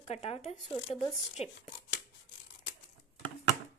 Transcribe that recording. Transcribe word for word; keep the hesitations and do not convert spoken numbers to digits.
Cut out a suitable strip.